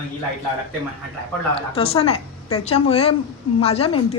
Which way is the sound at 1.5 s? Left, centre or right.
Left.